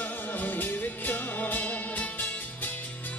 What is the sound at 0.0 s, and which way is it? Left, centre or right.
Music, left.